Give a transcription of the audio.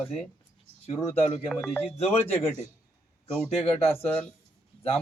शिरूर तालुक्यामध्ये जी जवळचे गट आहेत, कवठे गट असेल, जाम.